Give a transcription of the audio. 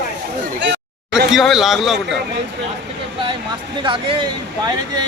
কিভাবে লাগলো আগুনটা? আজ থেকে প্রায় মাস তিনেক আগে এই বাইরে যে।